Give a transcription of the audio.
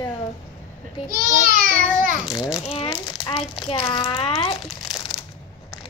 Yeah. And I got.